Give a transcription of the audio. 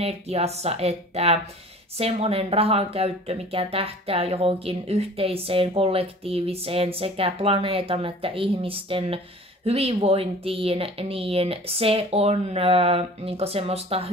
Energiassa, että semmoinen rahan käyttö, mikä tähtää johonkin yhteiseen, kollektiiviseen sekä planeetan että ihmisten hyvinvointiin, niin se on niin semmoista.